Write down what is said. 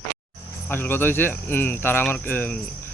আসল কথা হয়েছে, তারা আমার।